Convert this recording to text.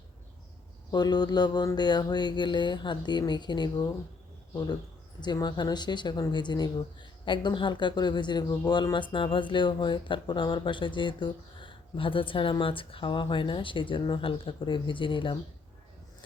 হলুদ লবণ দেয়া হয়ে গেলে হাত দিয়ে মেখে নেব। হলুদ যে মাখানো শেষ, এখন ভেজে নেব। একদম হালকা করে ভেজে নেব। বোয়াল মাছ না ভাজলেও হয়, তারপর আমার বাসায় যেহেতু ভাজা ছাড়া মাছ খাওয়া হয় না, সেই জন্য হালকা করে ভেজে নিলাম।